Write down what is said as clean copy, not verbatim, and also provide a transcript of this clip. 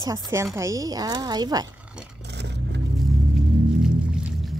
Se assenta aí, aí vai.